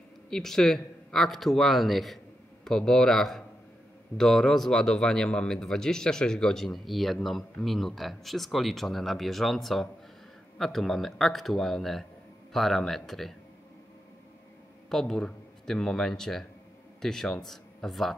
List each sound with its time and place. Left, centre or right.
0.3 s a man's voice: centre
14.9 s speech: centre